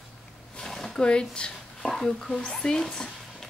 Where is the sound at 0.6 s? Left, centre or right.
Centre.